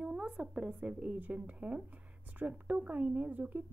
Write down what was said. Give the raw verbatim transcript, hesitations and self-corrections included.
Immunosuppressive agent है। Streptokinase जो कि।